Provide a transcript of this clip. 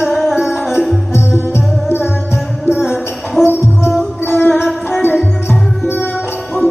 ผมขอกราบท่านงามๆผม